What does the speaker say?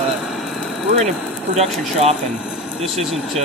We're in a production shop, and this isn't